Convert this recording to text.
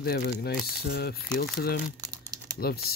They have a nice feel to them. Love to